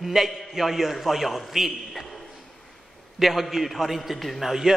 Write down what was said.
Nej, jag gör vad jag vill. Det har Gud har inte du med att göra.